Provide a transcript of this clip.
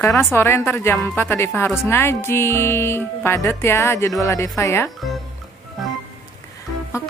Karena sore ntar jam 4 Adeva harus ngaji. Padat ya jadwal Adeva ya. Oke.